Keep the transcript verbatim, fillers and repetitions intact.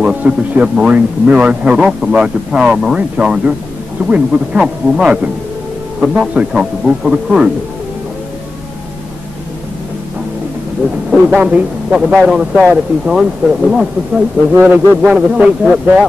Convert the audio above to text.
The Super Chev Marine Camaro held off the larger Power Marine Challenger to win with a comfortable margin, but not so comfortable for the crew. It was pretty bumpy, got the boat on the side a few times, but it was, it was really good. One of the seats ripped out.